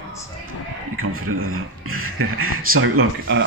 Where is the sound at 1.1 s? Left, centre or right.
Right.